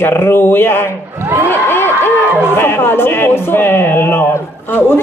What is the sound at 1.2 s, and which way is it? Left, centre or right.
Speech, right.